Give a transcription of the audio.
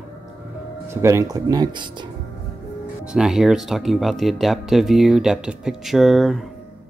So go ahead and click next. So now here it's talking about the adaptive view, adaptive picture.